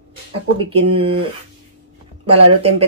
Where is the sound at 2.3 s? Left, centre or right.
Right.